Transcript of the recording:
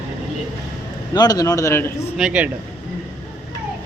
ನೋಡಿದೆ ನೋಡಿದೆ, red snake head.